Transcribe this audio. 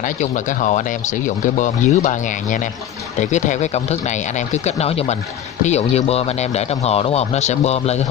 Nói chung là cái hồ anh em sử dụng cái bơm dưới 3.000 nha anh em. Thì cứ theo cái công thức này anh em cứ kết nối cho mình. Thí dụ như bơm anh em để trong hồ đúng không, nó sẽ bơm lên cái.